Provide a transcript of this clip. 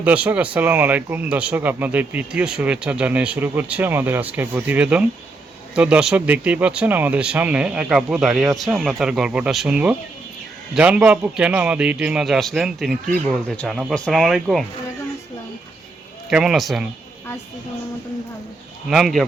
দর্শক আসসালামু আলাইকুম। দর্শক, আপনাদের প্রীতি ও শুভেচ্ছা জানিয়ে শুরু করছি আমাদের আজকের প্রতিবেদন। তো দর্শক, দেখতেই পাচ্ছেন আমাদের সামনে এক আপু দাঁড়িয়ে আছে, আমরা তার গল্পটা শুনবো, জানবো আপু কেন আমাদের ইউটিউবের মাঝে আসলেন, তিনি কি বলতে চান। আপু আসসালামু আলাইকুম। ওয়ালাইকুম আসসালাম। কেমন আছেন? আজকে কোনো মতন ভালো। নাম কি?